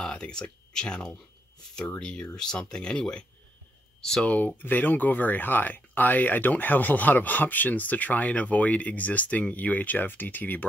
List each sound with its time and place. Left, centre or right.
0.0 s speech: centre
4.4 s speech: left